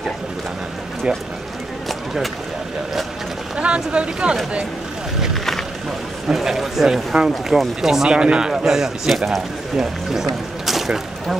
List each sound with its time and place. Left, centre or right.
3.5 s speech: right
5.3 s boat: centre
6.2 s speech: centre